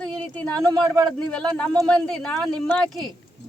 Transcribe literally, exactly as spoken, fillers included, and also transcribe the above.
ಈ ರೀತಿ ನಾನು ಮಾಡಬಾರ್ದು. ನೀವೆಲ್ಲ ನಮ್ಮ ಮಂದಿ, ನಾ ನಿಮ್ಮಾಕಿ.